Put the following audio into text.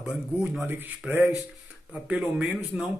Banggood, no AliExpress, para pelo menos não